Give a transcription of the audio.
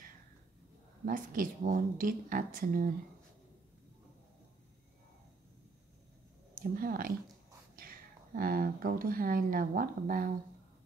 Basketball this afternoon? Chấm hỏi. Câu thứ hai là what about.